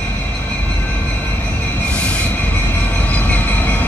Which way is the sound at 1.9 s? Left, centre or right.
Centre.